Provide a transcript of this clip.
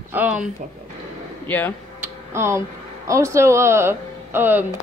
Shut the fuck up. Yeah. Also,